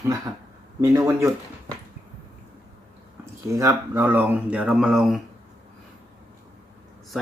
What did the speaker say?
เมนูวันหยุด โอเคครับ เดี๋ยวเรามาลอง